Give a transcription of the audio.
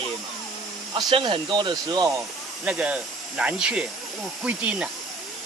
嘛，啊，生很多的时候，那个蓝雀，哦，规定啊。